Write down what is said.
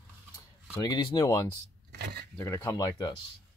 So when you get these new ones, they're going to come like this.